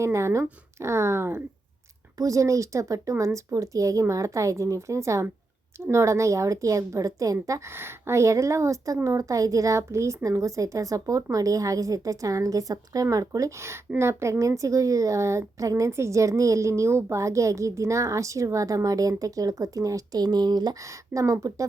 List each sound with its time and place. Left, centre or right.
0.0 s speech: right
2.1 s a woman's voice: right
7.7 s a woman's voice: right
9.0 s a woman's voice: right
14.0 s a woman's voice: right